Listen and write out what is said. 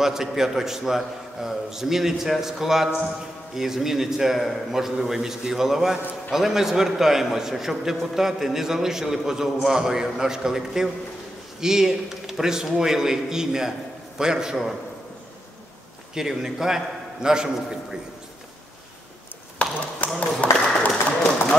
25 числа зміниться склад і зміниться, можливо, міський голова. Але ми звертаємося, щоб депутати не залишили поза увагою наш колектив і присвоїли ім'я першого керівника нашому підприємству.